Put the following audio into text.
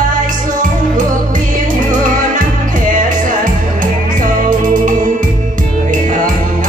Xuống vượt biên mưa nắng khe xanh sâu. Người thân.